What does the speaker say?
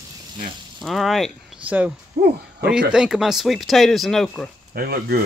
Yeah. All right. So, what do you think of my sweet potatoes and okra? They look good.